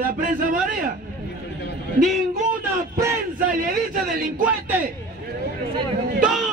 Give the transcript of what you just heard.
La prensa amarilla. Ninguna prensa le dice delincuente. Todo.